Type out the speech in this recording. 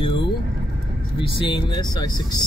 You to be seeing this, I